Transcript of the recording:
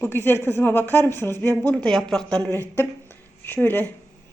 Bu güzel kızıma bakar mısınız? Ben bunu da yapraktan ürettim. Şöyle.